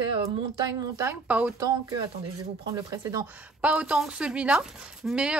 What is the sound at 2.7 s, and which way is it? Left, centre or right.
Speech, right.